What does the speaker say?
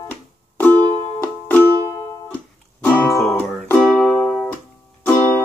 One chord.